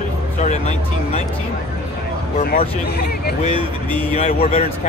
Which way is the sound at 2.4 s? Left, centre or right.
Left.